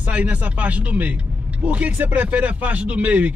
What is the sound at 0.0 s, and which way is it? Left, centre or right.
Speech, right.